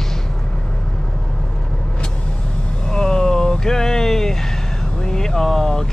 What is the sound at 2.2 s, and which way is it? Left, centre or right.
Vehicle, left.